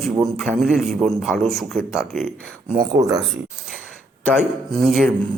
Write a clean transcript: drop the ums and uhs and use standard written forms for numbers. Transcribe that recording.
জীবন, ফ্যামিলির জীবন ভালো সুখের থাকে। মকর রাশি। তাই নিজের